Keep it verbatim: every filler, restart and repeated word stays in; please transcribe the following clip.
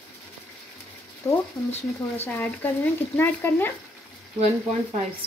तो हम इसमें थोड़ा सा ऐड कर रहे हैं। कितना ऐड करना है? One point five.